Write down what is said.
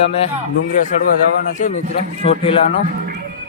અમે ડુંગરે ચડવા જવાના છે મિત્રો, ચોટીલાનો.